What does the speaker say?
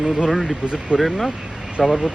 কোনো ধরনের ডিপোজিট করেন না। সবার প্রতি।